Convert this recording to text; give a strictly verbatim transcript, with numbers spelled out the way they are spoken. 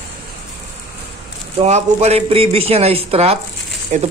Ito nga po pala yung previous niya na strap. Ito.